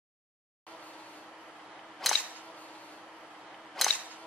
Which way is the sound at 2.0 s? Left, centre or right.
Centre.